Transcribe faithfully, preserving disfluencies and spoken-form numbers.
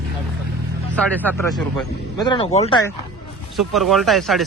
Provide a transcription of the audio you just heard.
साडे सतराशे रुपये. मित्रांनो, गोल्टा आहे, सुपर गोल्टा आहे, साडे.